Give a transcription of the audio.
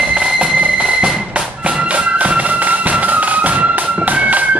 (no speech)